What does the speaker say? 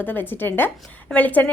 വെച്ചിട്ടുണ്ട്. വെളിച്ചെണ്ണ.